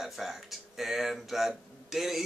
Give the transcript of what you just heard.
Fact. And Data